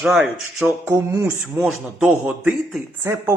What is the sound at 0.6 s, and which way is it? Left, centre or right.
Speech, right.